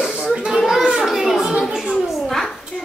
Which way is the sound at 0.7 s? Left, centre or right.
Centre.